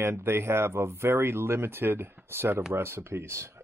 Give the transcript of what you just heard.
And they have a very limited set of recipes.